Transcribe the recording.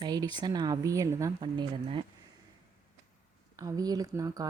சைடிஷ்ஷாக நான் அவியல் தான் பண்ணியிருந்தேன். அவியலுக்கு நான்